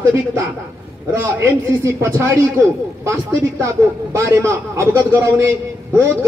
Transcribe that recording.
वास्तविकता र एमसीसी पछाडिको वास्तविकताको बारेमा अवगत गराउने, बोध।